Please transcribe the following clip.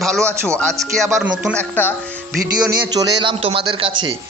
ভালো আছো। আজকে আবার নতুন একটা ভিডিও নিয়ে চলে এলাম তোমাদের কাছে।